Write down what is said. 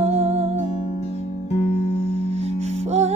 For